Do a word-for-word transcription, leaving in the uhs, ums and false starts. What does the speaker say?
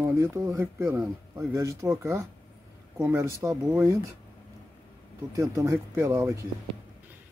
Ali, estou recuperando. Ao invés de trocar, como ela está boa ainda, estou tentando recuperá-la aqui.